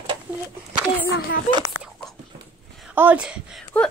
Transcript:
Did it not happen? It's still going. Oh,